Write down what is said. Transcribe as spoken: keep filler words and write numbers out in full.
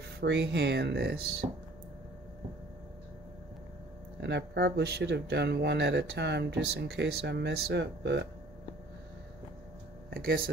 Freehand this. And I probably should have done one at a time just in case I mess up, but I guess.